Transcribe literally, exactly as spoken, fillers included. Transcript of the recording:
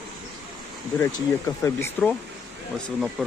До речі, є кафе Бістро. Ось воно.